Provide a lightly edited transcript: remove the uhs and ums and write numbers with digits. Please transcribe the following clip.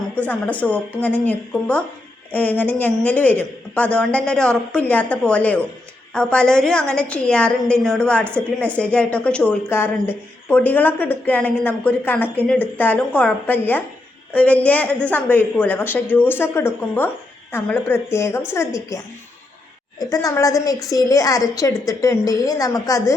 നമുക്ക് നമ്മുടെ സോപ്പ് ഇങ്ങനെ ഞെക്കുമ്പോൾ ഇങ്ങനെ ഞെങ്ങൽ വരും. അപ്പോൾ അതുകൊണ്ട് തന്നെ ഒരു ഉറപ്പില്ലാത്ത പോലെയാവും. അപ്പോൾ പലരും അങ്ങനെ ചെയ്യാറുണ്ട്. എന്നോട് വാട്സപ്പിൽ മെസ്സേജായിട്ടൊക്കെ ചോദിക്കാറുണ്ട്. പൊടികളൊക്കെ എടുക്കുകയാണെങ്കിൽ നമുക്കൊരു കണക്കിന് എടുത്താലും കുഴപ്പമില്ല, വലിയ ഇത് സംഭവിക്കൂല. പക്ഷേ ജ്യൂസൊക്കെ എടുക്കുമ്പോൾ നമ്മൾ പ്രത്യേകം ശ്രദ്ധിക്കുക. ഇപ്പം നമ്മളത് മിക്സിയിൽ അരച്ചെടുത്തിട്ടുണ്ട്. ഇനി നമുക്കത്